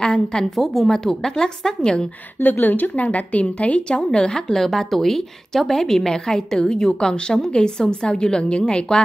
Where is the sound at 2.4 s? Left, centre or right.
Left.